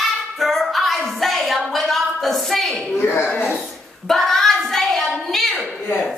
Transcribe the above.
After Isaiah went off the scene. Yes. But Isaiah knew. Yes.